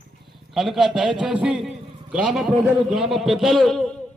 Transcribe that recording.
కనుక దయచేసి గ్రామ ప్రజలు, గ్రామ పెద్దలు.